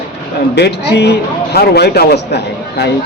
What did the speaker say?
बेडची फार वाईट अवस्था आहे. काही.